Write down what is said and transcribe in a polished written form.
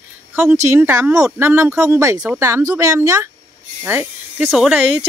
0981 550 768 giúp em nhá. Đấy, cái số đấy.